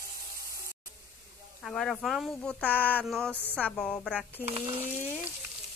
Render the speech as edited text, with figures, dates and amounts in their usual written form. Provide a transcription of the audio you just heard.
Agora vamos botar nossa abóbora aqui.